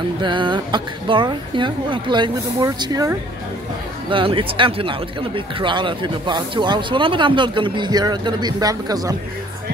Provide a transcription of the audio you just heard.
And Akbar, yeah, we're playing with the words here. Then it's empty now. It's going to be crowded in about 2 hours. But I'm not going to be here. I'm going to be in bed because I'm